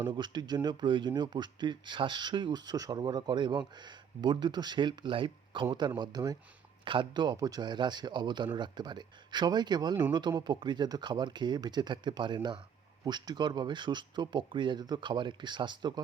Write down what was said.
জনগোষ্ঠীর জন্য প্রয়োজনীয় পুষ্টির সাশ্রয়ী উৎস সরবরাহ করে এবং বর্ধিত শেলফ লাইফ ক্ষমতার মাধ্যমে খাদ্য অপচয় হ্রাসে অবদানও রাখতে পারে। সবাই কেবল ন্যূনতম প্রক্রিয়াজাত খাবার খেয়ে বেঁচে থাকতে পারে না। পুষ্টিকরভাবে সুস্থ প্রক্রিয়াজাত খাবার একটি স্বাস্থ্যকর।